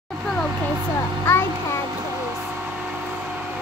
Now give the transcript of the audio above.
Pillowcase or iPad case.